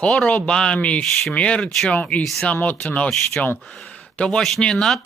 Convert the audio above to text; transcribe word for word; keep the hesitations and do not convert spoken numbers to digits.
Chorobami, śmiercią i samotnością. To właśnie na